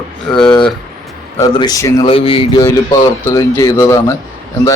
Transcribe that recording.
ദൃശ്യങ്ങൾ വീഡിയോയിൽ പകർത്തുകയും ചെയ്തതാണ്. എന്താ.